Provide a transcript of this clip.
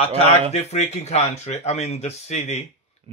Attack the freaking country. I mean the city.